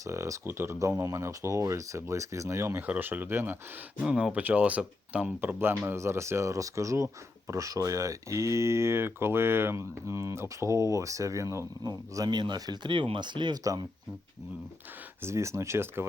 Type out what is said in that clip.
Скутер давно в мене обслуговується, близький знайомий, хороша людина. Ну, у нього почалося там проблеми, зараз я розкажу, про що я. І коли обслуговувався він, ну, заміна фільтрів, маслів, там, звісно, чистка.